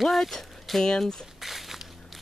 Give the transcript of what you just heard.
What? Hands.